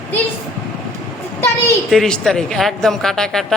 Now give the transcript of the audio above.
30 তারিখ। 30 তারিখ, একদম কাটা কাটা।